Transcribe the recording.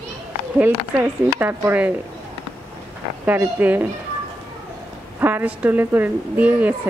Help চাইছি, তারপরে গাড়িতে ফায়ার স্টলে করে দিয়ে গেছে।